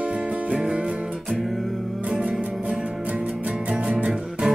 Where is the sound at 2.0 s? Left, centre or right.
Centre.